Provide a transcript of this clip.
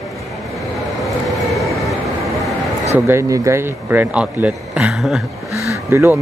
So guys, ni guys brand outlet. Dulu.